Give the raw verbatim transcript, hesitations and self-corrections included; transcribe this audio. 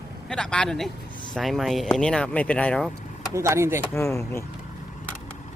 ให้ดับบานหน่อยนี่ สายไม้ไอ้นี่นะไม่เป็นไรหรอก ดูตานี่สิ อืมนี่